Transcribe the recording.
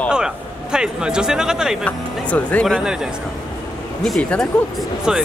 ほら、タイ、まあ、女性の方がいっぱいね、そうですね、ご覧になるじゃないですか。見ていただこうっていう。そうです。